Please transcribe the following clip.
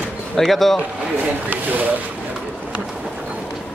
Arigato.